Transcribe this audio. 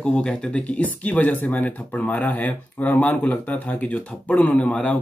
को वो कहते थे कि इसकी वजह से मैंने थप्पड़ मारा है, और अरमान को लगता था कि जो थप्पड़ उन्होंने मारा वो